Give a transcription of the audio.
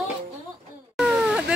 The